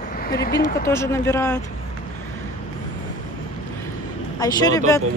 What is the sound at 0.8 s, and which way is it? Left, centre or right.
Speech, centre.